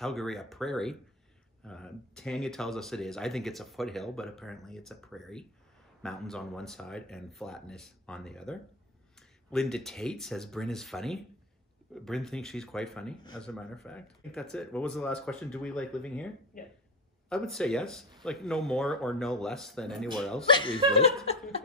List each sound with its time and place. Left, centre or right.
0.0 s speech: centre
17.3 s speech: centre
20.4 s speech: centre
21.3 s a sound: centre